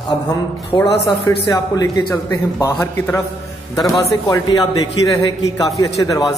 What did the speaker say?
अब हम थोड़ा सा फिर से आपको लेके चलते हैं बाहर की तरफ। दरवाजे क्वालिटी आप देख ही रहे हैं कि काफी अच्छे दरवाजे।